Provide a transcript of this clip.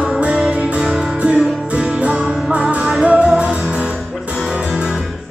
Ready to be on my own.